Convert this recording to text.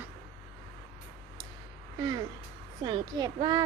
สังเกตว่า